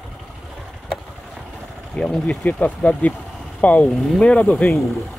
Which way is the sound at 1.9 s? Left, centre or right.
Centre.